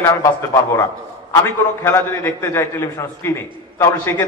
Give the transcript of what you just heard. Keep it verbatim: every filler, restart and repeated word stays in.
আমি বাঁচতে পারবো না। আমি কোনো খেলা যদি দেখতে যাই টেলিভিশন স্ক্রিনে, তাহলে সেক্ষেত্রে।